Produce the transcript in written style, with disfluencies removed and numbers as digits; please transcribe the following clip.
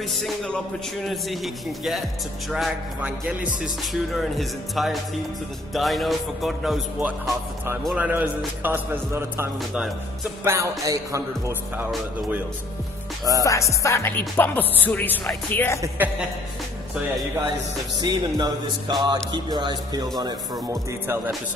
Single opportunity he can get to drag Vangelis, his tutor, and his entire team to the dyno for God knows what half the time. All I know is that this car spends a lot of time on the dyno. It's about 800 horsepower at the wheels. Fast family Bumble series right here. So yeah, you guys have seen and know this car. Keep your eyes peeled on it for a more detailed episode.